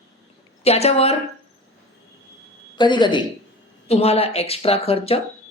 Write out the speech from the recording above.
त्याच्यावर कधी कधी तुम्हाला एक्स्ट्रा खर्च.